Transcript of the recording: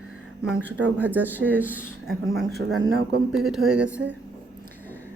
মাংসটাও ভাজা শেষ, এখন মাংস রান্নাও কমপ্লিট হয়ে গেছে।